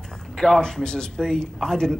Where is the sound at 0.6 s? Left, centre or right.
Left.